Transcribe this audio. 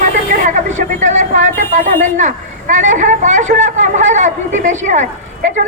আমাদেরকে ঢাকা বিশ্ববিদ্যালয়ে পড়াতে পাঠাবেন না, কারণ এখানে পড়াশোনা কম হয়, রাজনীতি বেশি হয়। এজন্য।